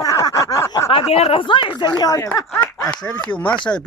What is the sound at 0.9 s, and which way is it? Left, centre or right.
Speech, left.